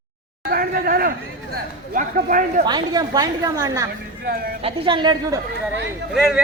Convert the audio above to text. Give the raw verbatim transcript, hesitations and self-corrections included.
ఒక్క point. Point game, point game అన్న. సతీష్ అని లేడు చూడు.